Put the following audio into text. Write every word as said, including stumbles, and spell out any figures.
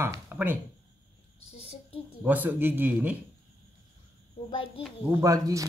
Apa ni? Susuk gigi. Gosok gigi ni. Ubah gigi. Ubah gigi.